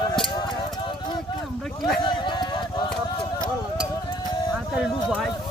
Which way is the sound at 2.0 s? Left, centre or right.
Left.